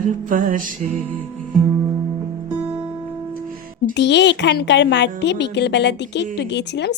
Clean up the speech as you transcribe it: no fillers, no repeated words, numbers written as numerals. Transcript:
পাশে। দিয়ে এখানকার মাঠে বিকেলবেলার দিকে একটু গিয়েছিলাম।